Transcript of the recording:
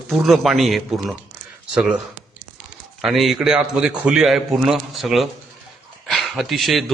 पूर्ण पाणी आहे पूर्ण सगळं आणि इकडे आतमध्ये खोली आहे पूर्ण सगळं अतिशय.